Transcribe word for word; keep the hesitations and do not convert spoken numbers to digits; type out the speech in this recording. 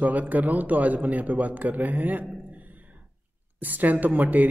स्वागत कर रहा हूं। तो आज अपन यहाँ पे बात कर रहे हैं strength of material.